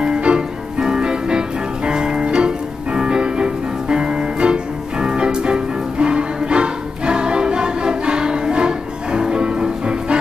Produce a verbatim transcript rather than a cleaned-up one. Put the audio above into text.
(no speech)